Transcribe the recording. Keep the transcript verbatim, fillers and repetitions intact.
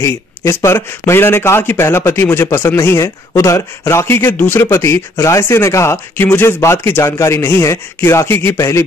इस पर महिला ने कहा कि पहला पति मुझे पसंद नहीं है। उधर राखी के दूसरे पति राय से ने कहा कि मुझे इस बात की जानकारी नहीं है कि राखी की पहली।